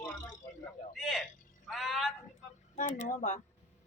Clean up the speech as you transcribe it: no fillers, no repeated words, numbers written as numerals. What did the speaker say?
บ้านหนูบ่